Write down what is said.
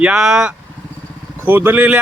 या खोदलेल्या.